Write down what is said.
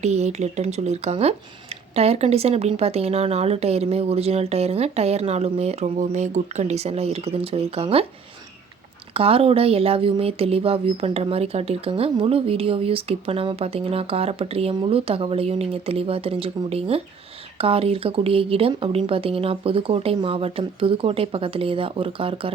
8 லிட்டர்னு சொல்லியிருக்காங்க. Tyre condition அப்படின்னு பார்த்தீங்கன்னா நாலு டயருமே ஒரிஜினல் டயருங்க. டயர் நாலுமே ரொம்பவுமே குட் கண்டிஷனில் இருக்குதுன்னு சொல்லியிருக்காங்க. காரோட எல்லா வியூமே தெளிவாக வியூ பண்ணுற மாதிரி காட்டியிருக்காங்க. முழு வீடியோவையும் ஸ்கிப் பண்ணாமல் பார்த்தீங்கன்னா காரை பற்றிய முழு தகவலையும் நீங்கள் தெளிவாக தெரிஞ்சுக்க முடியுங்க. கார் இருக்கக்கூடிய இடம் அப்படின்னு பார்த்தீங்கன்னா புதுக்கோட்டை மாவட்டம், புதுக்கோட்டை பக்கத்துலேயே தான் ஒரு கார்.